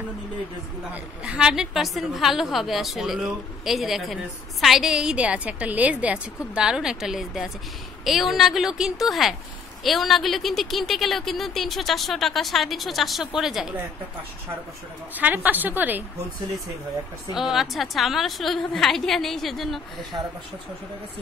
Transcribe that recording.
100% ভালো হবে আসলে। এই যে দেখেন সাইডে এই দেয়া আছে, একটা লেস দেয়া আছে, খুব দারুণ একটা লেস দেয়া আছে। এই ওড়নাগুলো কিন্তু, হ্যাঁ এই ওড়নাগুলো কিন্তু কিনতে গেলেও কিন্তু 300-400 টাকা, 350-400 পড়ে যায়। একটা 500 550 টাকা, 550 করে হোলসেলে সেল হয় একটা। ও আচ্ছা আচ্ছা, আমার আসলে ওইভাবে আইডিয়া নেই সেজন্য। এটা 550-600 টাকা।